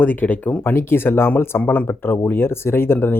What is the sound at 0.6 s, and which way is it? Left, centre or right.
Speech, left.